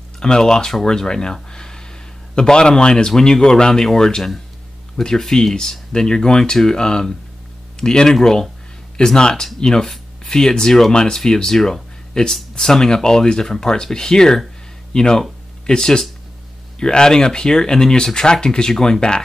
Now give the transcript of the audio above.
I'm at a loss for words right now. The bottom line is when you go around the origin with your phi's, then you're going to, the integral is not, you know, phi at 0 minus phi of 0. It's summing up all of these different parts. But here, you know, it's just you're adding up here and then you're subtracting because you're going back.